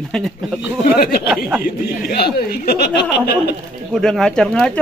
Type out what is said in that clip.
Nanya nggak kuat. Nah, ampun, gue udah ngacar-ngacar.